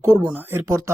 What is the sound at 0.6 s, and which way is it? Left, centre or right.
Speech, right.